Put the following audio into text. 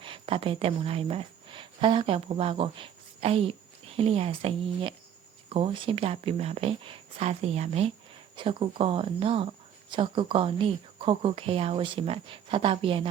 食べてもらいます။စားသောက်ကန်ဘိုးဘွားကိုအဲ့ဟင်းလျာစာရင်းရဲ့ကိုရှင်းပြပြီးမှပဲစားစေရမယ်။食後に口腔ケアをします။စားသောက်ပြီးတဲ့